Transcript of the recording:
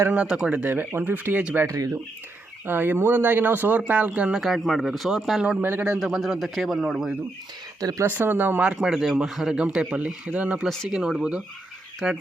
ತಗೊಂಡಿದ್ದೇವೆ. 150 Ah battery ಇದು. ಈ ಮೂರನೇದಾಗಿ ನಾವು ಸೋಲಾರ್ ಪ್ಯಾನಲ್ಗಳನ್ನು ಕನೆಕ್ಟ್ ಮಾಡಬೇಕು. ಸೋಲಾರ್ ಪ್ಯಾನಲ್ ನೋಡಿ, ಮೇಲ್ಗಡೆ ಅಂತ ಬಂದಿರುವಂಥ ಕೇಬಲ್ ನೋಡ್ಬೋದು ಇದು. ಇದರಲ್ಲಿ ಪ್ಲಸ್ ಅನ್ನು ನಾವು ಮಾರ್ಕ್ ಮಾಡಿದ್ದೇವೆ ಗಮ್ ಟೇಪಲ್ಲಿ. ಇದನ್ನು ಪ್ಲಸ್ಸಿಗೆ ನೋಡ್ಬೋದು, ಕನೆಕ್ಟ್.